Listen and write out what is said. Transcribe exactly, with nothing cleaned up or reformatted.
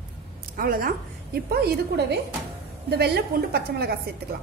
அவ்வளோதான். இப்போ இது கூடவே இந்த வெள்ளை பூண்டு பச்சை மிளகாய் சேர்த்துக்கலாம்.